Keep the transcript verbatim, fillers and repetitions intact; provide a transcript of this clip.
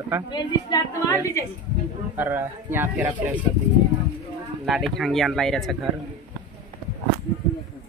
और यहाँ फेरा फेरा सब लाडे खाङ्ग्यान लगाइरहेछ घर।